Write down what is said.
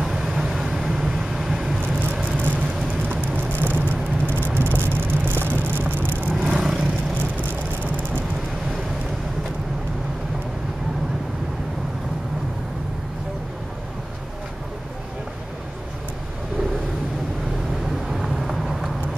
(no speech)